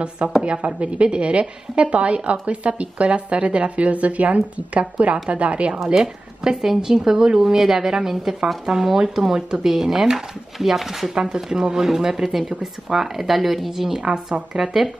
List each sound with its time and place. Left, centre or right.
0.4 s a woman's voice: right
5.9 s speech: centre
11.1 s speech: centre